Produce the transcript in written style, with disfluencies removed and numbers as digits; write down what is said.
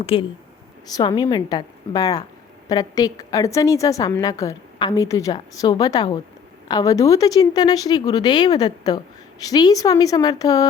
चमकेल. स्वामी म्हणतात, बाळा, प्रत्येक अडचणीचा सामना कर, आम्ही तुझ्या सोबत आहोत. अवधूत चिंतन श्री गुरुदेव दत्त. श्री स्वामी समर्थ.